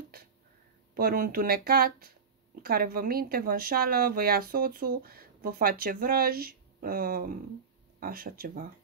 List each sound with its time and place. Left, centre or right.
0.9 s a woman's voice: right